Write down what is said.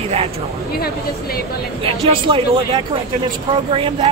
That drawer. You have to just label it. Just label it, that correct. And it's programmed that.